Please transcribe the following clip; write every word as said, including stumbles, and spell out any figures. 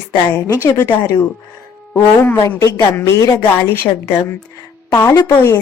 చెబుతారు. ఓం వంటి గంభీర గాలి శబ్దం, పాలు పోయే.